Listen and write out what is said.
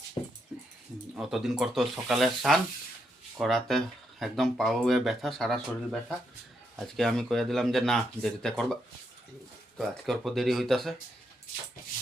অতদিন করতো সকালে স্নান করাতে একদম পায়ে ব্যথা, সারা শরীর ব্যথা। আজকে আমি কয়ে দিলাম যে না, দেরিতে করবা, তো আজকে অল্প দেরি হইতাছে।